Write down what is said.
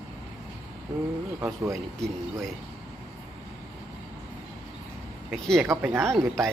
เออ ข้าวสวยนี่กินเว้ย ไปเขี่ยเข้าไปหยังอยู่ใต้